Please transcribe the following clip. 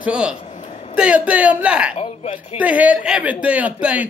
To us. They a damn lie. They had every damn thing.